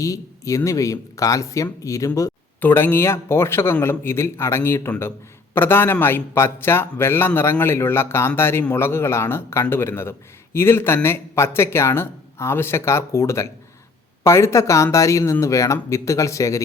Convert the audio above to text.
E എന്നിവയും calcium, ഇരുമ്പ് തുടങ്ങിയ പോഷകങ്ങളും ഇതിൽ അടങ്ങിയിട്ടുണ്ട്. പ്രധാനമായും പച്ച, വെള്ള നിറങ്ങളിലുള്ള കാന്താരി മുളകുകളാണ് കണ്ടുവരുന്നത്. ഇതിൽ തന്നെ പച്ചയ്ക്കാണ് ആവശ്യക്കാർ കൂടുതൽ. പഴുത്ത കാന്താരിയിൽ നിന്ന് വേണം വിത്തുകൾ ശേഖരിക്കാൻ.